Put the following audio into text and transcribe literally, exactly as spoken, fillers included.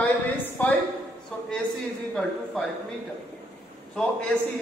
Five is five, so A C is equal to five meter. So A C.